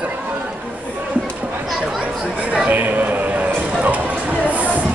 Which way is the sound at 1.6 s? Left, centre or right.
Centre.